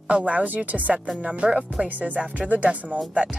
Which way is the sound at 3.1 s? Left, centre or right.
Right.